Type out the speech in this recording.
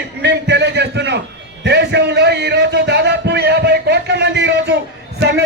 మేము తెలియజేస్తున్నాం. దేశంలో ఈ రోజు దాదాపు 50 కోట్ల మంది ఈ రోజు సమ్మె.